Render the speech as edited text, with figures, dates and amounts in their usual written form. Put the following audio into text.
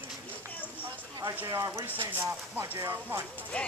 All right, JR, what are you saying now? Come on, JR, come on.